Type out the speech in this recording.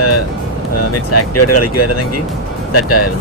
Means ആക്റ്റീവായിട്ട് കളിക്കുമായിരുന്നെങ്കിൽ സെറ്റായിരുന്നു.